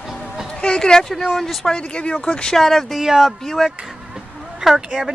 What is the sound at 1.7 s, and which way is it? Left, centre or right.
Speech, left.